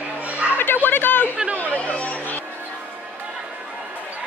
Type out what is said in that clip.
I don't want to go. I don't want to go.